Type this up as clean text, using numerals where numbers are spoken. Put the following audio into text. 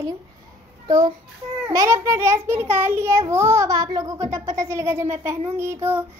तो मैंने अपना ड्रेस भी निकाल लिया है, वो अब आप लोगों को तब पता चलेगा जब मैं पहनूंगी। तो।